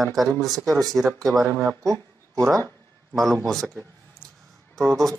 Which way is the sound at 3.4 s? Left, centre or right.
Centre.